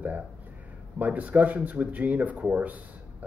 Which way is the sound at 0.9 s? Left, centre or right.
Right.